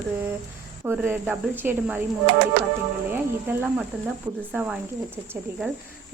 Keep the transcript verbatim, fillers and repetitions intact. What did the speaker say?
ஒரு ஒரு double shade மாதிரி முன்னாடி பார்த்தீங்க இல்லையா, இதெல்லாம் மட்டும்தான் புதுசாக வாங்கி வச்ச செடிகள்.